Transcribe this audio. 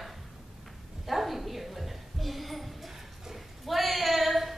That would be weird, wouldn't it? What if